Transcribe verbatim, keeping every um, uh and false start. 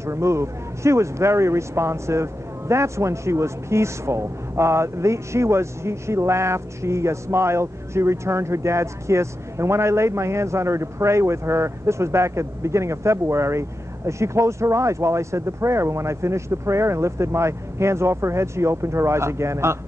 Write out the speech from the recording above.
Removed. She was very responsive. That's when she was peaceful. Uh, the, she was, she, she laughed, she uh, smiled, she returned her dad's kiss. And when I laid my hands on her to pray with her, this was back at the beginning of February, uh, she closed her eyes while I said the prayer. And when I finished the prayer and lifted my hands off her head, she opened her eyes again. Uh,